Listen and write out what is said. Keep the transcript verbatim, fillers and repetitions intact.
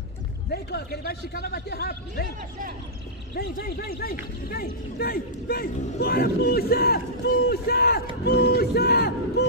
Vem, Clã, que ele vai esticar, vai bater rápido. Vem. Vem, vem, vem, vem, vem, vem, vem. Bora, puxa, puxa, puxa, puxa.